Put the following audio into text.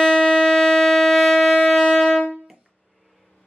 (no speech)